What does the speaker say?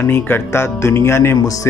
नहीं करता, दुनिया ने मुझसे।